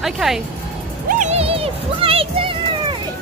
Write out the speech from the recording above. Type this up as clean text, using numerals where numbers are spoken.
Okay. Whee! Flying bird!